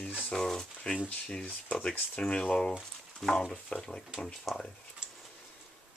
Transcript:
Or cream cheese, but extremely low amount of fat, like 0.5.